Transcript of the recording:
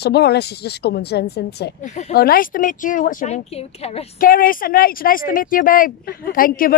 So more or less, it's just common sense, isn't it? Oh, nice to meet you. What's your name? Thank you, Keris. Keris and Rach, nice to meet you, babe. Thank you.